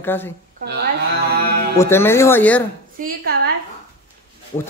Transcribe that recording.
Casi. Cabal. Usted me dijo ayer. Sí, cabal.